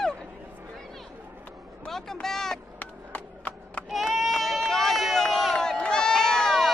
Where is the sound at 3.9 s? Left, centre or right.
Centre.